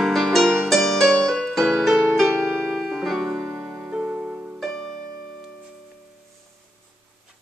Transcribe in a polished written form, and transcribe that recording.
(no speech)